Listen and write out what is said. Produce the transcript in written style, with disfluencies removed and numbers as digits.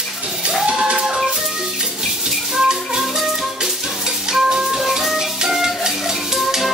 (no speech)